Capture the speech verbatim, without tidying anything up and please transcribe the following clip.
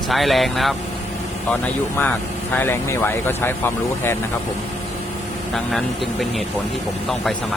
ใช้แรงนะครับ ตอนอายุมากใช้แรงไม่ไหวก็ใช้ความรู้แทนนะครับผม ดังนั้นจึงเป็นเหตุผลที่ผมต้องไปสมัคร